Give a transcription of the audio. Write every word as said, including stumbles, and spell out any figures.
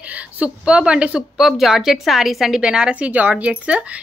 Superb అంటే superb georgette saris అండి, Banarasi georgettes.